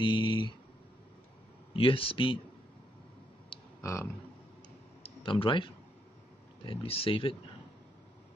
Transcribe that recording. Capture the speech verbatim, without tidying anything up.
The U S B um, thumb drive, then we save it.